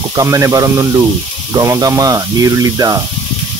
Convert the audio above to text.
ಕಮ್ಮೆನೆ ಬರೊಂದುಂಡು ಘಮ ಘಮ ನೀರುಳ್ಳಿದ.